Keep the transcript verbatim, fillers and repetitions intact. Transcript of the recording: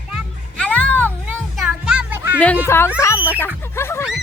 อะลงหนึ่งสองสามไปค่ะ หนึ่งสองสามมาจ้ะ.